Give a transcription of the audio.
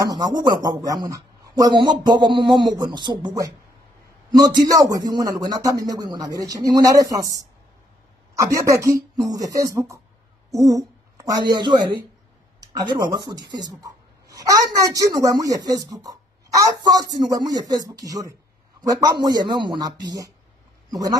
nọ ma, wẹ wa wẹ a winna. Wẹ mwẹ ọmọ bọ, ọmọ ọmọ wẹ ne ọ sẹ ogbe uwẹ. Ne ọ dile wẹ vbe iwinna, ne uwẹ na tama imẹ wẹ iwinna vbe rre Germany, iwinna rre France. Abi ẹbẹgin ne u vbe Facebook. U wa vbe ẹyọ ẹre. A vbe rua wẹ fo di Facebook. Energy ne uwẹ mu ye Facebook. Effort ne uwẹ mu ye Facebook Iyore. Wẹ kpa mu ye ẹmwẹ ọmọ na biẹ. Ne uwẹ na.